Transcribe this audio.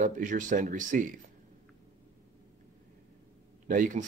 Up is your send receive. Now you can